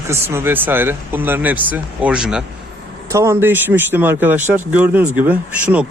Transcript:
Kısmı vesaire, bunların hepsi orijinal. Tavan değişim işlemi arkadaşlar, gördüğünüz gibi şu nokta.